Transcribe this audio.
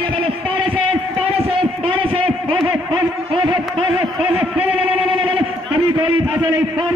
1200 1200 1200, अभी कोई फैसला नहीं।